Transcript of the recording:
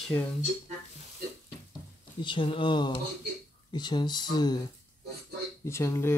1000、1200、1400、1600。